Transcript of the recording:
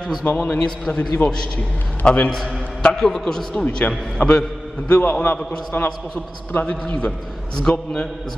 Z mamony niesprawiedliwości, a więc tak ją wykorzystujcie, aby była ona wykorzystana w sposób sprawiedliwy, zgodny z